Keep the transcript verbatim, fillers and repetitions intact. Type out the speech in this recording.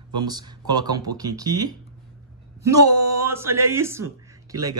Vamos colocar um pouquinho aqui. Nossa, olha isso! Que legal.